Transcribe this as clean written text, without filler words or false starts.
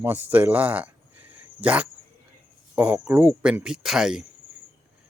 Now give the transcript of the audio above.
มอนสเตอร่า ยักษ์ ออกลูกเป็นพริกไทย